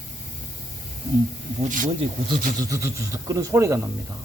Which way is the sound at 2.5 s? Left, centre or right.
Centre.